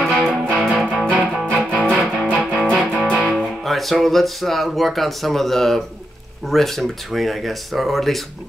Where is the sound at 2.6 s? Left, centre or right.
Centre.